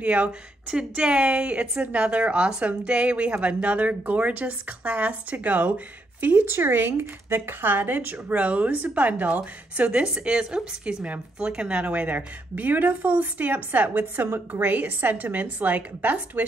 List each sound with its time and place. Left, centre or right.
0.0 s a woman's voice: centre